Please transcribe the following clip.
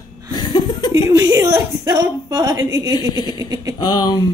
We look so funny.